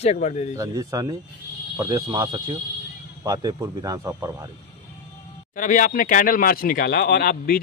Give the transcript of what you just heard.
एक बार दे दीजिए। रंजीत सहनी, प्रदेश महासचिव, पातेपुर विधानसभा प्रभारी। सर, अभी आपने कैंडल मार्च निकाला और आप